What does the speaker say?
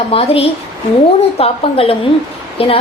மாதிரி 3 தாப்பங்களும் ஏன்னா.